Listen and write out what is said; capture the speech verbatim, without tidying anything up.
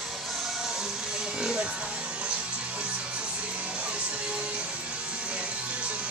And, and the Felix hat.